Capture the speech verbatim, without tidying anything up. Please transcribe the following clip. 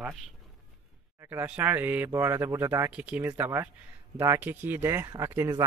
Var. Arkadaşlar e, bu arada burada dağ kekiğimiz de var. Dağ kekiği de Akdeniz.